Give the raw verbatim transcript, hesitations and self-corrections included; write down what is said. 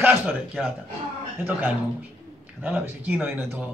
Χάστο ρε κεράτα. Δεν το κάνει όμως. Κατάλαβες, εκείνο είναι το.